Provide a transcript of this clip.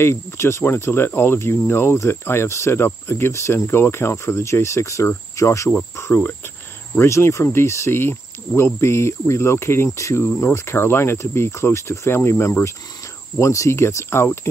I just wanted to let all of you know that I have set up a GiveSendGo account for the J6er Joshua Pruitt. Originally from DC, will be relocating to North Carolina to be close to family members once he gets out.